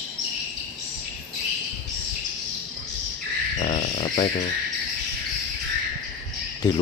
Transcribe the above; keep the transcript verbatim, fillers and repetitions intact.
Nah, apa itu? Di